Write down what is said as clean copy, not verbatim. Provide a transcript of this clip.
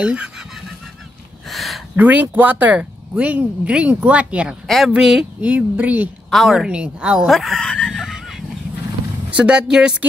Drink water. Drink water. Every Every hour. Morning hour. So that your skin